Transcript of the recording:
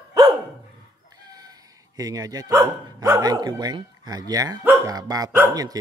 Hiện gia chủ đang kêu bán giá là 3 tỷ nha anh chị.